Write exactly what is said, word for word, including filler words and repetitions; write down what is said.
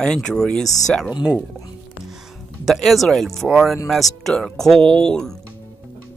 Injuries seven more. The Israel Foreign Minister called.